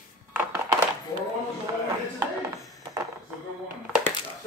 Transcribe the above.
4-1 was the one we did today. It's a good one.